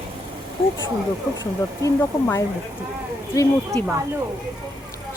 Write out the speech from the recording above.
খুব সুন্দর, খুব সুন্দর। তিন রকম মায়ের মূর্তি, ত্রিমূর্তি মা।